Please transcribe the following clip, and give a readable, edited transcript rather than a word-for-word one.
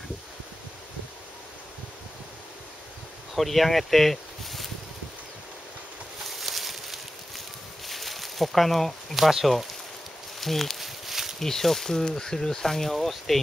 掘り上げて他の場所に移植する作業をしています。